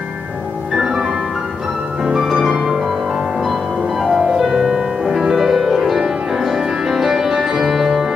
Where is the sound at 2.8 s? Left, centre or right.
Centre.